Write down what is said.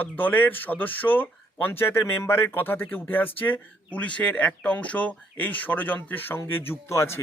দলের সদস্য পঞ্চায়েতের মেম্বারের কথা থেকে উঠে আসছে পুলিশের একটা অংশ এই ষড়যন্ত্রের সঙ্গে যুক্ত আছে।